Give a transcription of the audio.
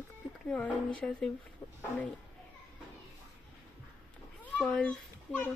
Pick me आएंगी शायद से नहीं। फाइव।